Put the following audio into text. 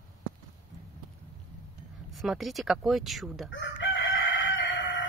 Смотрите, какое чудо!